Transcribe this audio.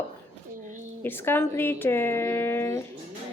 It's completed.